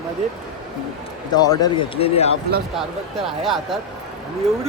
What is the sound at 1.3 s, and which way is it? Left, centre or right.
Speech, centre.